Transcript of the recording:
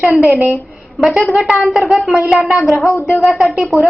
देणे, बचत गटाअंतर्गत महिलांना गृह उद्योगासाठी पूरक.